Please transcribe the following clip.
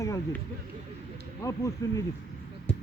Gel git. Al pozisyonuna git.